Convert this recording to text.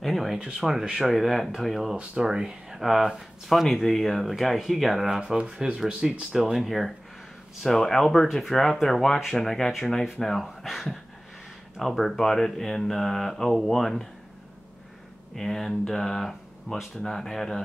Anyway, just wanted to show you that and tell you a little story. It's funny, the guy he got it off of, his receipt's still in here. So Albert, if you're out there watching, I got your knife now. Albert bought it in 01 and must have not had a